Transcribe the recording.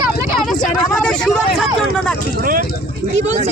আমাদের সুরক্ষার জন্য নাকি? কি বলছে?